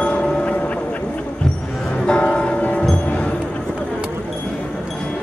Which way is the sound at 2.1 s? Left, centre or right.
Centre.